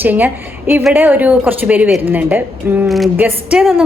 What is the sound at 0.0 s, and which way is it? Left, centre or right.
A woman's voice, right.